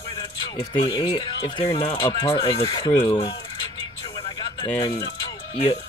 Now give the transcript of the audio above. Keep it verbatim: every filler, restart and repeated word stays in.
If they ain't, if they're not a part of the crew, then you.